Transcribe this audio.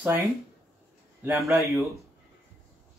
Sine lambda u.